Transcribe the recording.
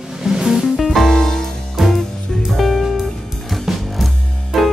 (no speech)